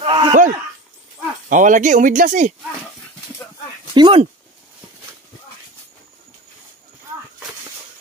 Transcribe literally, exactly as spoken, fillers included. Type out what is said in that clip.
Hoy! Awa lagi, umidlas eh. Pimon!